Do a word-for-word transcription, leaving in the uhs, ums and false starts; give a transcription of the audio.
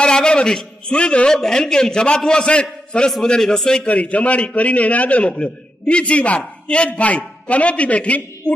આગળ વધીશ. સુઈ ગયો, બેન કેમ જવાતું હશે? સરસ મજાની રસોઈ કરી, જમાડી કરીને એને આગળ મોકલ્યો. બીજી વાર એ જ ભાઈ કનોતી બેઠી.